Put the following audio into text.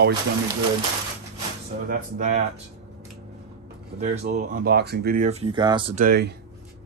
Always done me good. So that's that. But there's a little unboxing video for you guys today.